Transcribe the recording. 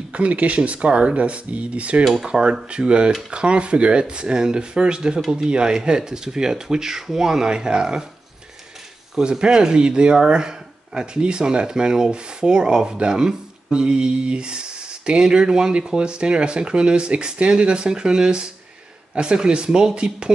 Communications card, that's the serial card to configure it. And the first difficulty I hit is to figure out which one I have, because apparently they are, at least on that manual, 4 of them. The standard one, they call it standard asynchronous, extended asynchronous, asynchronous multipoint,